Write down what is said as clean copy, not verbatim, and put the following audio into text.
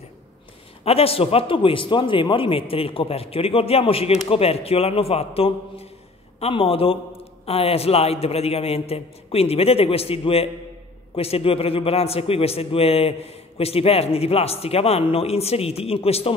Adesso, fatto questo, andremo a rimettere il coperchio. Ricordiamoci che il coperchio l'hanno fatto a modo slide praticamente. Quindi vedete queste due protuberanze qui, questi perni di plastica vanno inseriti in questo